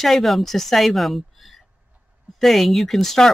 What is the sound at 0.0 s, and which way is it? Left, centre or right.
Speech, centre.